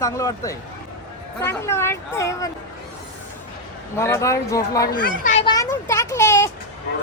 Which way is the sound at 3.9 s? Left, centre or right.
Centre.